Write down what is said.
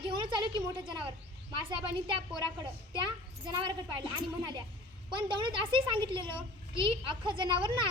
घेऊनच आलो की मोठं जनावर. मासाहेबांनी त्या पोराकडं, त्या जनावराकडे पाहिलं आणि म्हणाल्या, पण दवणीत असेही सांगितलेलं की अख्खं जनावर ना.